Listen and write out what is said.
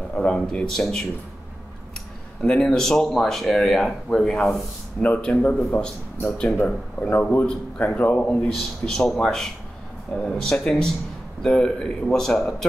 around the 8th century. And then in the saltmarsh area, where we have no timber, because no timber or no wood can grow on these saltmarsh settings, there was a